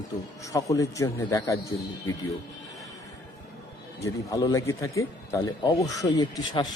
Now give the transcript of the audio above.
সকলের জন্য দেখার জন্য ভিডিও। যদি ভালো লাগে থাকে তাহলে অবশ্যই একটি।